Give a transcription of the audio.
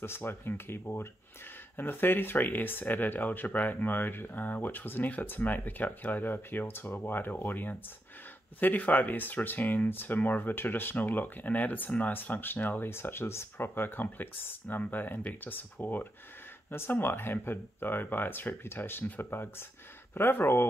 The sloping keyboard. And the 33S added algebraic mode, which was an effort to make the calculator appeal to a wider audience. The 35S returned to more of a traditional look and added some nice functionality such as proper complex number and vector support, and is somewhat hampered though by its reputation for bugs. But overall,